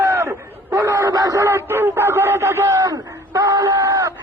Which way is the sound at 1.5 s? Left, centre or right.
Right.